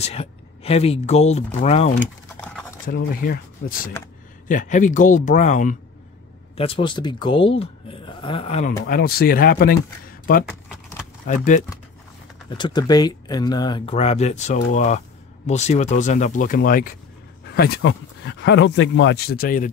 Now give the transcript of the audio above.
Heavy gold brown. Is that over here? Let's see. Yeah, heavy gold brown. That's supposed to be gold? I don't know. I don't see it happening, but I bit. I took the bait and grabbed it. So we'll see what those end up looking like. I don't think much, to tell you the